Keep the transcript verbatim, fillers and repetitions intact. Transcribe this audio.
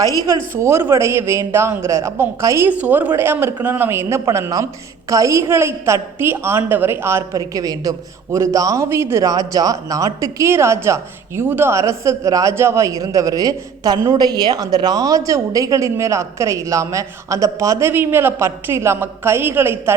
கைகள் சோர்வடைய வேண்டாங்கிறார். அப்போ கை சோர்வடையாமல் இருக்கணும்னு நம்ம என்ன பண்ணணும்னா, கைகளை தட்டி ஆண்டவரை ஆர்ப்பரிக்க வேண்டும். ஒரு தாவீது ராஜா, நாட்டுக்கே ராஜா, யூதா அரச ராஜாவாக இருந்தவர், தன்னுடைய அந்த ராஜ உடைகளின் மேலே அக்கறை இல்லாமல், அந்த பதவி மேலே பற்று இல்லாமல் கைகளை.